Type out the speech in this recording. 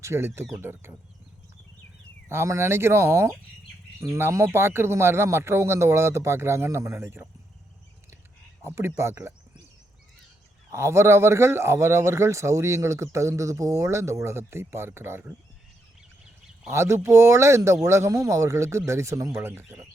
அளித்து கொண்டிருக்கிறது. நாம் நினைக்கிறோம், நம்ம பார்க்குறது மாதிரி தான் மற்றவங்க இந்த உலகத்தை பார்க்குறாங்கன்னு நம்ம நினைக்கிறோம். அப்படி பார்க்கல. அவரவர்கள் அவரவர்கள் சௌரியங்களுக்கு தகுந்தது போல இந்த உலகத்தை பார்க்கிறார்கள். அதுபோல இந்த உலகமும் அவர்களுக்கு தரிசனம் வழங்குகிறது.